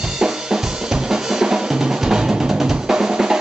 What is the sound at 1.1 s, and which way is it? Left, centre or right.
Drum, centre.